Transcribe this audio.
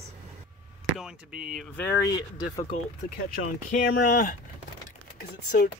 It's going to be very difficult to catch on camera because it's so